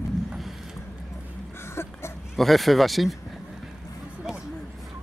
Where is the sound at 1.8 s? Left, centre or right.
Left.